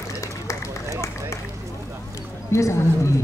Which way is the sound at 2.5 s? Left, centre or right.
Left.